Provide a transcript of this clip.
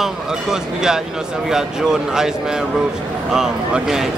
Of course, we got, you know what I'm saying, we got Jordan, Iceman, Roach. Again,